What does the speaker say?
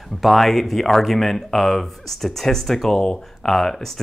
By the argument of statistical